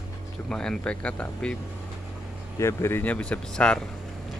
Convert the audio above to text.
Cuma NPK tapi dia berinya bisa besar.